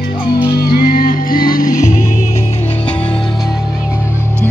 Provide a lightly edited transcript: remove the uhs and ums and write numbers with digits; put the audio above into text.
Tidak akan hilang.